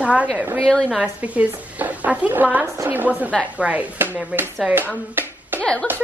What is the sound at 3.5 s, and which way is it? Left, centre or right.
Chopping, centre.